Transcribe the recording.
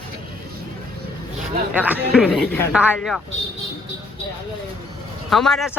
હા, લ્યો. हमारा.